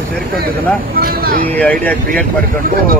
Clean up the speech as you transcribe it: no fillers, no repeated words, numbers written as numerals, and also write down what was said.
ಸೇರ್ಕೊಂಡು ಇದನ್ನ ಈ ಐಡಿಯಾ ಕ್ರಿಯೇಟ್ ಮಾಡ್ಕೊಂಡು.